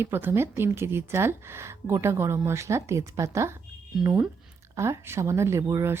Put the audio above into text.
প্রথমে 3 কেজি চাল, গোটা গরম মশলা, তেজপাতা, নুন আর সামান্য লেবুর রস।